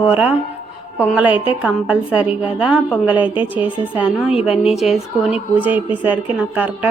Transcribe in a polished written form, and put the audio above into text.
కూర, పొంగల్ అయితే కంపల్సరీ కదా, పొంగల్ అయితే చేసేసాను. ఇవన్నీ చేసుకొని పూజ అయిపోయేసరికి నాకు కరెక్ట్గా.